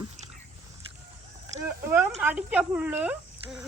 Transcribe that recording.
அடிச்ச புல்லு.